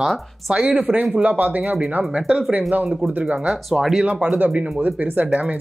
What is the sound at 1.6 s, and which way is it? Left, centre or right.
Speech, centre.